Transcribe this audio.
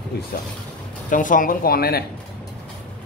Ui giời. Trong xong vẫn còn đây này.